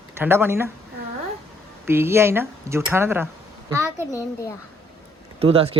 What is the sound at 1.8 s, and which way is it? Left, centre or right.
Speech, centre.